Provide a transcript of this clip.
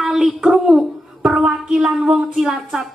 Kali krungu perwakilan wong Cilacap.